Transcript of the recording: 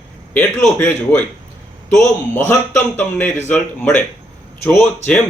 એટલો ભેજ હોય તો મહત્તમ તમને રિઝલ્ટ મળે. જો જેમ